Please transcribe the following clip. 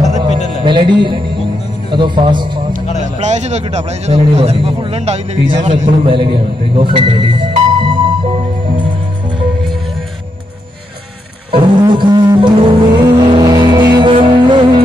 Melody അതോ fast? Play ചെയ്ത് നോക്കിട്ടോ, play ചെയ്ത് മെലഡി മതി. ഫുൾ ഉണ്ടാവില്ല. ടീച്ചേഴ്സ് എപ്പോഴും മെലഡിയാണ്. They go for melodies. ഒരു.